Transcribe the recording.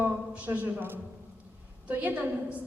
Przeżywa. To jeden z